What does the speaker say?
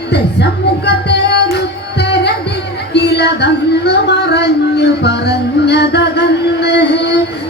ദശമുഖത്തേരുത്തര ദിക്കിലതന്ന് മറഞ്ഞു പറഞ്ഞതകന്ന്.